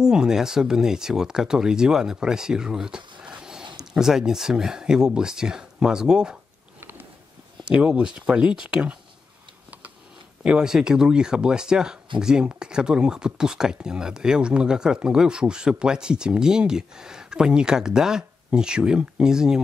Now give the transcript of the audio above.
Умные, особенно эти вот, которые диваны просиживают задницами и в области мозгов, и в области политики, и во всяких других областях, к которым их подпускать не надо. Я уже многократно говорил, что уж все платить им деньги, чтобы они никогда ничем не занимались.